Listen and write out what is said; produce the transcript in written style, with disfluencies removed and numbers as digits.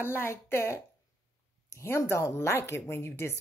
Like that. Him don't like it when you